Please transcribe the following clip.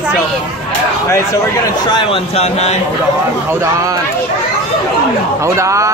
So, all right, so we're gonna try one, Tanhai. Hold on, hold on. Hold on.